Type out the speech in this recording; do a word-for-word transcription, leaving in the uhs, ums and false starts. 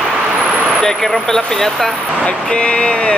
Y hay que romper la piñata. Hay que